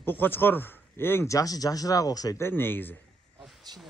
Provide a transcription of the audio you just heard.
Бул кочкор эң жашы жашыраак окшойт, негизи.